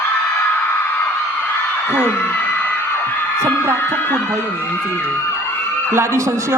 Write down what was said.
คุณ ฉันรักพวกคุณเพราะอย่างนี้จริงๆ และดิฉันเชื่อ